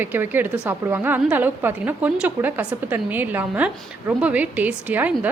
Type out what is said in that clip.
வைக்க வைக்க எடுத்து சாப்பிடுவாங்க. அந்த அளவுக்கு பார்த்தீங்கன்னா கொஞ்சம் கூட கசப்பு தன்மையே இல்லாமல் ரொம்பவே டேஸ்டியாக இந்த